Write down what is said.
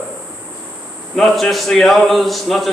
Not just the elders, not